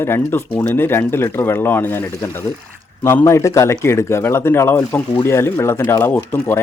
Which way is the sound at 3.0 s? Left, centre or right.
Left.